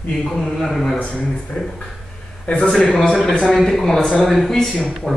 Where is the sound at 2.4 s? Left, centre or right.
Centre.